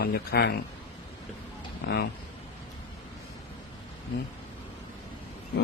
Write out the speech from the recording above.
อนอยู่ข้าง เอา